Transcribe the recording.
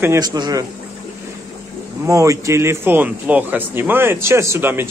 Конечно же, мой телефон плохо снимает. Сейчас сюда мы.